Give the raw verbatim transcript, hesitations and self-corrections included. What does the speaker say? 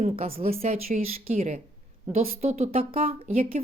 З лосячої шкіри, достоту така, як і.